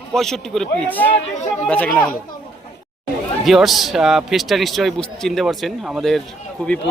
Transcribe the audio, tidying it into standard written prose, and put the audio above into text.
65 করে পিস বেচা কেনা হলো। ভিউয়ার্স, ফেসটা নিশ্চয়ই চিনতে পারছেন, আমাদের খুবই।